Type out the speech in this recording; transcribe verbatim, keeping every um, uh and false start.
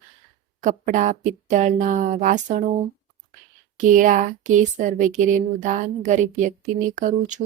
કપડાં, પિત્તળના વાસણો, કેળા, કેસર વગેરેનું દાન ગરીબ વ્યક્તિને કરવું જોઈએ.